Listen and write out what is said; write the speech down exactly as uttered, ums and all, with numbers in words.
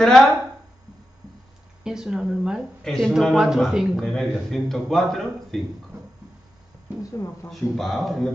Es una normal. Es una ciento cuatro, cinco. normal De media ciento cuatro, cinco. Eso es más fácil. Chupado.